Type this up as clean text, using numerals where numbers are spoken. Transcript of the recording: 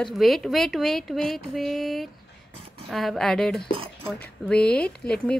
Wait, wait, wait, wait, wait. I have added oil. Wait, let me.